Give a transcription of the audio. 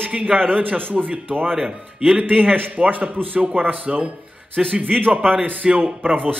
Quem garante a sua vitória e Ele tem resposta para o seu coração. Se esse vídeo apareceu para você,